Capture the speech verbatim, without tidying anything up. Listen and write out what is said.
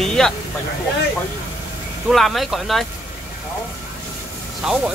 Ý ạ. Chú làm mấy quả đây? Sáu quả.